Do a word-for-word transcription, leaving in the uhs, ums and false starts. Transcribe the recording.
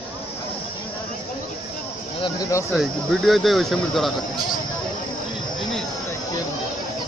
এই ভিডিওতে ওই সেমনি ধরা।